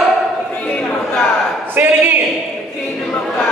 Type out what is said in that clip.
The kingdom of God. Say it again. The kingdom of God.